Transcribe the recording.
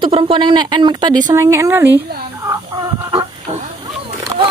Itu perempuan yang naik NMAX tadi selengean kali.